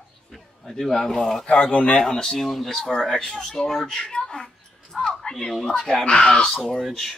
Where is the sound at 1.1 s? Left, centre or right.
Centre.